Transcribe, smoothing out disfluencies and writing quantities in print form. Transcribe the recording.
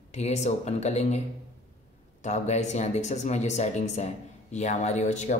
ठीक है, इसे ओपन कर लेंगे। तो आप गाइस यहाँ देख सकते हैं जो सेटिंग्स हैं ये हमारी हो चुकी है।